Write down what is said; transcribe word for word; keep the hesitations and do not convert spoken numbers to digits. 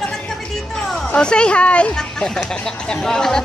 Naman kami dito. Oh, say hi.